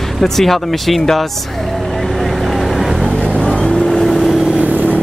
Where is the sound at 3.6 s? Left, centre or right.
Centre.